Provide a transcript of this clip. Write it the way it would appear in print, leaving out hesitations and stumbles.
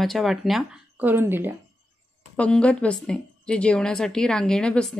वाटण्या करून दिल्या. पंगत बसणे, जे जेवणासाठी रांगेने बसणे.